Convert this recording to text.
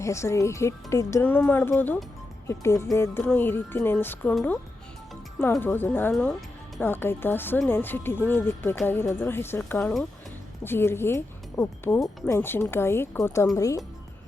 ಹೆಸರು ಹಿಟ್ಟಿದ್ರೂ ಮಾಡ್ಬೋದು, ಹಿಟ್ಟಿರದೇ ಇದ್ರೂ ಈ ರೀತಿ ನೆನೆಸ್ಕೊಂಡು ಮಾಡ್ಬೋದು. ನಾನು 4-5 ತಾಸು ನೆನೆಸಿಟ್ಟಿದ್ದೀನಿ. ಇದಕ್ಕೆ ಬೇಕಾಗಿರೋದು ಹೆಸರು ಕಾಳು, ಜೀರಿಗೆ, ಉಪ್ಪು, ಮೆಣಸಿನ್ಕಾಯಿ, ಕೊತ್ತಂಬರಿ.